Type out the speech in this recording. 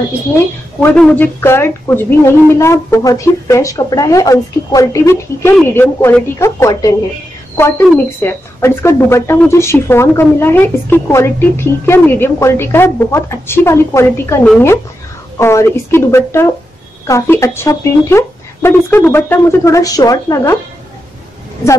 इसमें कोई भी मुझे कट कुछ भी नहीं मिला, बहुत ही फ्रेश कपड़ा है और इसकी क्वालिटी भी ठीक है, मीडियम क्वालिटी का कॉटन है, कॉटन मिक्स है। और इसका दुपट्टा मुझे शिफॉन का मिला है, इसकी क्वालिटी ठीक है, मीडियम क्वालिटी का है, बहुत अच्छी वाली क्वालिटी का नहीं है। और इसकी दुपट्टा काफी अच्छा प्रिंट है, बट इसका दुपट्टा मुझे थोड़ा शॉर्ट लगा।